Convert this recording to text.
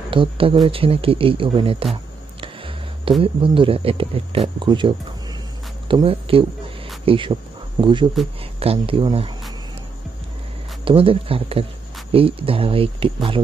হত্যা করেছে নাকি এই অভিনেতা। তবে বন্ধুরা, এটা একটা গুজব, তোমরা কেউ এইসব গুজবে কান দিও না। তোমাদের কার কার এই ধারাবাহিকটি ভালো